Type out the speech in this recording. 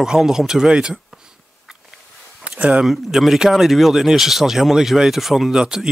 Ook handig om te weten. De Amerikanen die wilden in eerste instantie helemaal niks weten van dat.